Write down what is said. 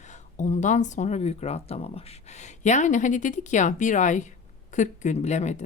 Ondan sonra büyük rahatlama var. Yani hani dedik ya bir ay 40 gün bilemedin.